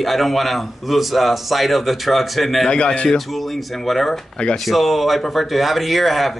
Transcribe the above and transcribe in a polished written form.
I don't want to lose sight of the trucks and toolings and whatever. I got you. So I prefer to have it here. I have